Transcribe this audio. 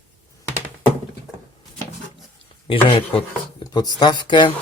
Bierzemy podstawkę.